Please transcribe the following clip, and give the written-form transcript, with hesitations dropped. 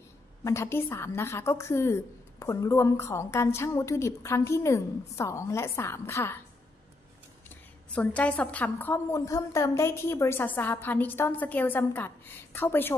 บรรทัดที่ 3 นะคะก็คือ ผลรวมของการชั่งวัตถุดิบครั้งที่ 1 2 และ 3 ค่ะ สนใจสอบถามข้อมูลเพิ่มเติมได้ที่บริษัทสหพันธ์ดิจิตอลสเกลจำกัด เข้าไปชม